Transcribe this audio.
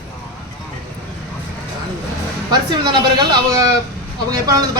பரிசு விழுந்த நபர்கள் அவங்க எப்போ.